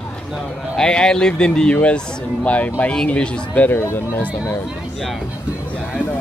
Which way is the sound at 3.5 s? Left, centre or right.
Left.